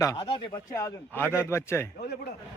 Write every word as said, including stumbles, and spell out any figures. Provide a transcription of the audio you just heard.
आधा ते बच्चे अजून. आदात बच्चा आहे. जाऊ दे पुढं.